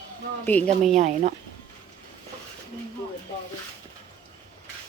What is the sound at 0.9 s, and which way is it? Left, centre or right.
Speech, right.